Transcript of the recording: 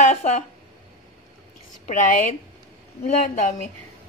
Lasa. Sprite. Wala, dami.